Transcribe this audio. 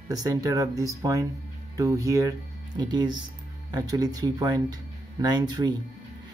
The center of this point to here, it is actually 3.93.